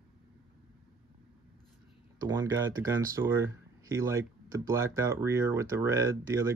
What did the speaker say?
The one guy at the gun store, he liked the blacked out rear with the red. The other